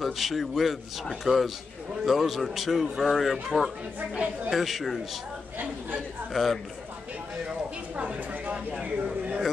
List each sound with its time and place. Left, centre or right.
0.0 s a man's voice: centre
6.3 s a man's voice: centre
7.9 s a sound: right